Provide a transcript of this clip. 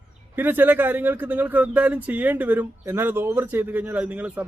പിന്നെ ചില കാര്യങ്ങൾക്ക് നിങ്ങൾക്ക് എന്തായാലും ചെയ്യേണ്ടി വരും. എന്നാൽ അത് ഓവർ ചെയ്ത് കഴിഞ്ഞാൽ അത് നിങ്ങളെ